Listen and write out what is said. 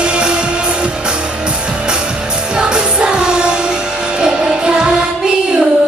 ก็มันสั่นเก็บอาการไม่อยู่